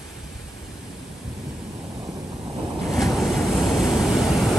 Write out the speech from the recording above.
(no speech)